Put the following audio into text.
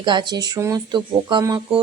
গাছের সমস্ত পোকামাকড়।